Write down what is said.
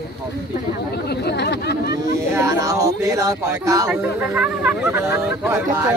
Nia na họp đi là khỏi cao ơi, khỏi vai.